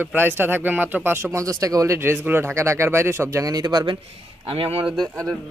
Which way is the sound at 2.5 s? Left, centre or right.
Right.